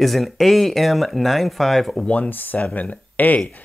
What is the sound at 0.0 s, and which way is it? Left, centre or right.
Speech, centre.